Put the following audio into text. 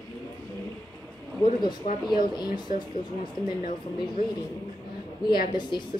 What do the Scorpio's ancestors want them to know from this reading? We have the Six of